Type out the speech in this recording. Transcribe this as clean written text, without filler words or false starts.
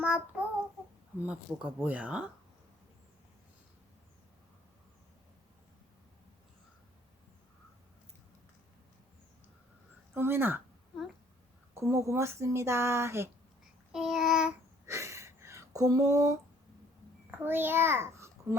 엄마 뽀. 엄마 뽀가 뭐야? 효민아, 응? 고모 고맙습니다 해. 예. 고모. 고야.